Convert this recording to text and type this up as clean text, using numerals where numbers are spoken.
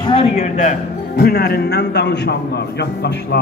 Hər yerdə hünərindən danışarlar, yaddaşlar.